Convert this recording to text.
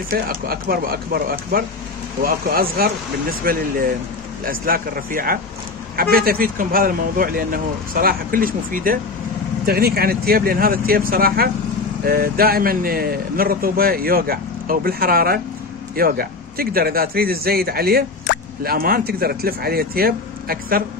اكو أكبر وأكبر وأكبر، واكو أصغر بالنسبة للاسلاك الرفيعة. حبيت افيدكم بهذا الموضوع لأنه صراحة كلش مفيدة، تغنيك عن ال tape، لأن هذا ال tape صراحة دائما من الرطوبة يوقع أو بالحرارة يوقع. تقدر إذا تريد تزيد عليه الأمان تقدر تلف عليه tape أكثر.